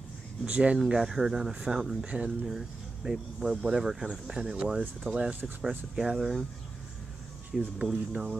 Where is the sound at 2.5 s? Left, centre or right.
Centre.